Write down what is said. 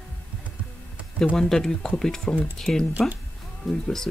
The one that we copied from Canva. We go. So